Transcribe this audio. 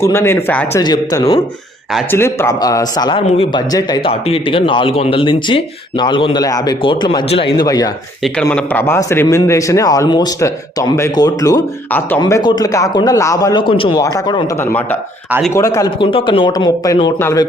నేను ఫ్యాక్ట్స్ చెప్తాను. Actually Salaar movie budget అయితే అటు ఇటుగా 400 నుంచి 450 కోట్ల మధ్యలో అయింది భయ్య. ఇక్కడ మన ప్రభాస్ రెమ్యునరేషన్ ఆల్మోస్ట్ 90 కోట్లు. ఆ 90 కోట్లు కాకుండా లాభాల్లో కొంచెం వాటా కూడా ఉంటుంది అనమాట. అది కూడా కలుపుకుంటే ఒక 130 140.